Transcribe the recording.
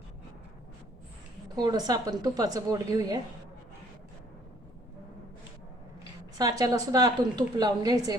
थोडंसं आपण तुपाचं बोट घेऊया. साच्याला सुद्धा आतून तूप लावून घ्यायचं आहे.